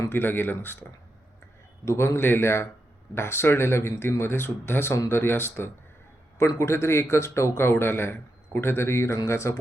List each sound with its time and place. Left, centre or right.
0.1 s speech: left
1.8 s speech: left